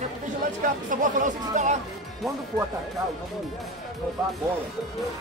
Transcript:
Deixa lá de cá, porque essa bola foi lá, você que você tá lá. Quando for atacar o time, roubar a bola.